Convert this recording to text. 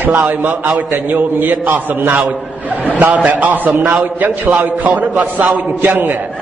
ឆ្លើយមកឲ្យតែញោមញាតអស់សំណោច ដល់តែអស់សំណោចអញ្ចឹង ឆ្លើយខុសហ្នឹងគាត់សោចអញ្ចឹង។